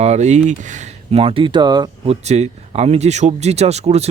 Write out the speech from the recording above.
আর এই মাটিটা হচ্ছে আমি যে সবজি চাষ করেছিলাম।